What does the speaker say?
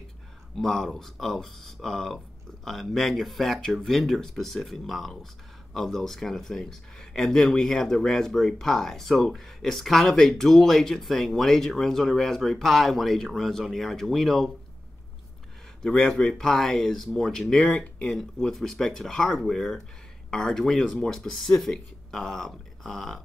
Models of manufacturer vendor specific models of those kind of things. And then we have the Raspberry Pi. So it's kind of a dual agent thing. One agent runs on the Raspberry Pi, one agent runs on the Arduino. The Raspberry Pi is more generic with respect to the hardware. Arduino is more specific.